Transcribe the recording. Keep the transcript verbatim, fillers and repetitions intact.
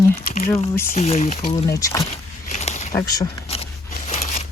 Вже всієї полунички. Так що.